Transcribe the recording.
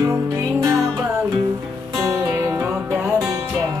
Kinabalu, tengok dari jauh.